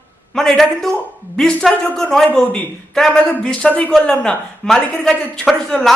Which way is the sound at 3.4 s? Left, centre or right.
Centre.